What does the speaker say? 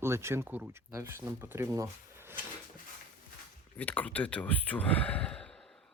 Личинку ручки. Далі нам потрібно відкрутити ось цю.